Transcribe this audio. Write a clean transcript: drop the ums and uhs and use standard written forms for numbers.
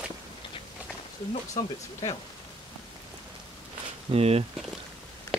So knocked some bits of it down. Yeah.